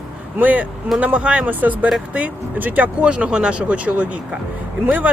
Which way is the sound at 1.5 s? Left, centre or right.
Right.